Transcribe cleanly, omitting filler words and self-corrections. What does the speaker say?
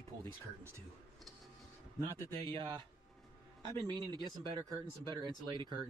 Pull these curtains too. Not that they, I've been meaning to get some better curtains, some better insulated curtains.